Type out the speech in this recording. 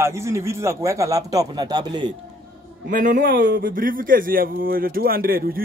Hizi ni vitu za kuweka laptop na tablet. Umenunua briefcase ya 200 hujui.